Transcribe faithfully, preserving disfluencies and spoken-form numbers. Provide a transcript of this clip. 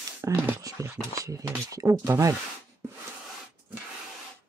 Alors, je vais, je vais vérifier. Oh, pas mal.